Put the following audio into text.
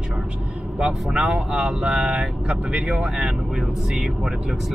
Charged. But for now, I'll cut the video and we'll see what it looks